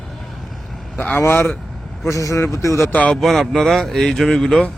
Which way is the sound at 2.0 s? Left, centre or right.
Left.